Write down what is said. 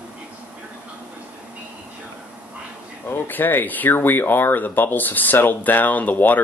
Okay, here we are. The bubbles have settled down. The water